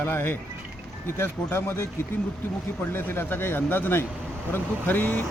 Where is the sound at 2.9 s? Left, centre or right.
Left.